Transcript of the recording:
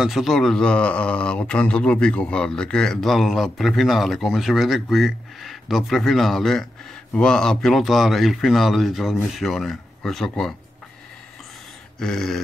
Condensatore da 82 picofarad che dal prefinale, come si vede qui, dal prefinale va a pilotare il finale di trasmissione, questo qua.